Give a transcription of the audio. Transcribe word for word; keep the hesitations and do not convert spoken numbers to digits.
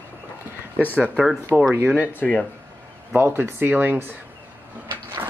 This is a third floor unit, so you have vaulted ceilings.